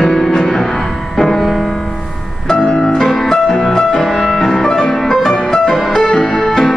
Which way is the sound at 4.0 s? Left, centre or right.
Centre.